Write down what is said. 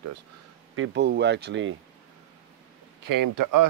People who actually came to us.